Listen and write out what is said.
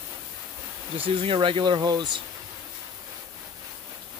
Just using a regular hose.